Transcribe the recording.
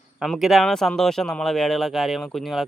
നമുക്കിതാണ് സന്തോഷം, നമ്മളെ വേടുകളെ കാര്യങ്ങളും കുഞ്ഞുങ്ങളെ.